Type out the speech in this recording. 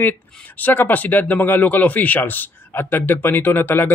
Sa kapasidad ng mga local officials at dagdag pa nito na talagang